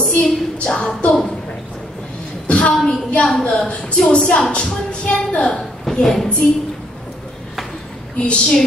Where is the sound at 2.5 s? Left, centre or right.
Left.